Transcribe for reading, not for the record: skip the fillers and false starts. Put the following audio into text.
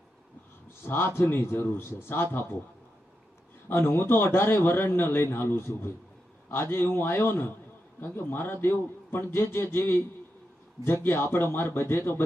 સાથની જરૂર છે, સાથ આપો. અને હું તો 18 વરણને લઈને હાલું છું ભાઈ. આજે હું આવ્યો ને, કારણ કે મારા દેવ પણ જે જે જેવી જગ્યા આપણે મારે બધે તો.